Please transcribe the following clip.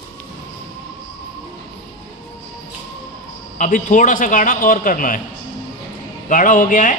अभी थोड़ा सा गाढ़ा और करना है। गाढ़ा हो गया है।